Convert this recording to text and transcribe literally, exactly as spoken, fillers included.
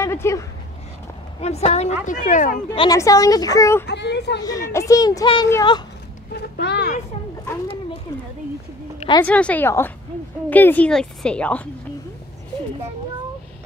Number two. I'm selling with the crew. And I'm selling with the crew. It's Team ten, y'all. I'm, I'm gonna make another YouTube video. I just want to say y'all. Because he likes to say y'all. Team ten, y'all.